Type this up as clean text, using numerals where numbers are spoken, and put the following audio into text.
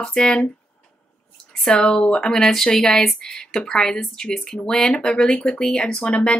Often. So I'm gonna show you guys the prizes that you guys can win, but really quickly, I just want to mention.